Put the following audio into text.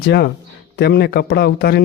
જ્યાં તેમને કપડાં ઉતારીને.